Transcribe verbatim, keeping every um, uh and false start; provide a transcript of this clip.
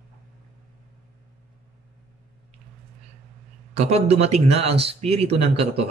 Kapag dumating na ang Espiritu ng katotohanan,